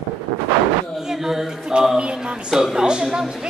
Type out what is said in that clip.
New Year celebration.